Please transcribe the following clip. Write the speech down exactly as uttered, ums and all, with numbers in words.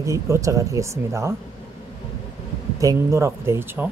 로자가 되겠습니다. 백노라고 되어 있죠.